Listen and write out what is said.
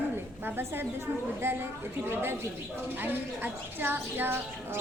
बाबासाहेब देशमुख विद्यालय येथील विद्यार्थिनी आणि आजच्या या.